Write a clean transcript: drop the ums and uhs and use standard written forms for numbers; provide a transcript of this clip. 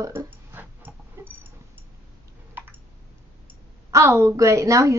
Oh, great. Now he's